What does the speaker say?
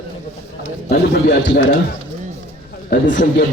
ಅನುಭವಿ ಆಟಗಾರ. ಅದು ಸಂಖ್ಯೆ.